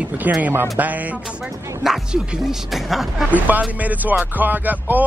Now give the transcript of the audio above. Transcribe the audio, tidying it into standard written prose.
For carrying my bags. Not you, Kanisha. We finally made it to our car. Got, oh,